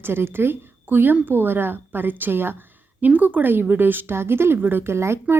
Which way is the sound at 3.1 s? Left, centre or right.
Right.